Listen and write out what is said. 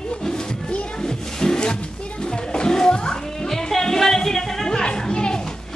Este iba a decir, esta es la casa.